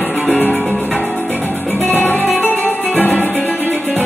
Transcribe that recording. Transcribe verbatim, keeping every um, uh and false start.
(no speech)